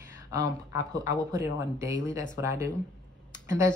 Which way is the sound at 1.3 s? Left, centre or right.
Centre.